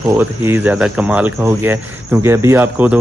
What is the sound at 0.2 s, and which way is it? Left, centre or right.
Speech, centre.